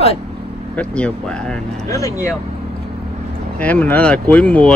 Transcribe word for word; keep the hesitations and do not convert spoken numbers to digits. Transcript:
Rồi. Rất nhiều quả rồi nè. Rất là nhiều. Thế mình nói là cuối mùa.